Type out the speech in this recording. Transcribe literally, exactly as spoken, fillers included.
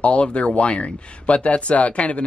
all of their wiring. But that's uh, kind of an